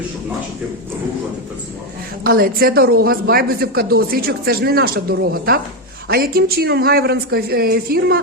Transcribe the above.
Щоб начати продовжувати працювати. Але ця дорога з Байбузівка до Осичок, це ж не наша дорога, так? А яким чином гайворонська фірма?